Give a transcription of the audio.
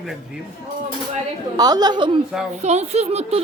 Evlendireyim. Allah'ım sonsuz mutluluk.